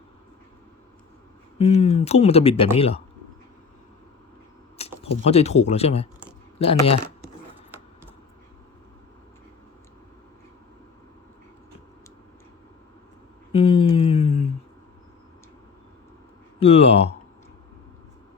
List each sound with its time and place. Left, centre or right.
1.5 s speech: centre
4.8 s speech: centre
13.5 s a sound: centre
16.6 s speech: centre